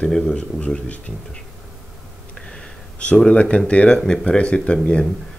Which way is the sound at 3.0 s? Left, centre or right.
Centre.